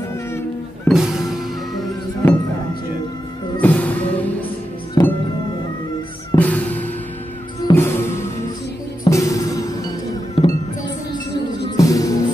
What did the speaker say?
Century. It was manufactured based on various historical records. 在15世纪。